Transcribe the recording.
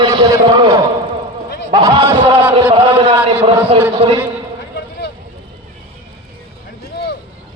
క్షేత్రంలో మహాశివరాత్రి పర్వదినాన్ని పురస్కరించుకుని.